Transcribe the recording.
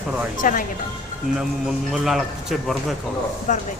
ಪರವಾಗಿಲ್ಲ. ಚೆನ್ನಾಗಿದೆ. ನಮ್ಮ ಒಂದು ಮೂರ್ನಾಲ್ಕು ಪಿಕ್ಚರ್ ಬರಬೇಕು ಅವರು. ಬರಬೇಕು.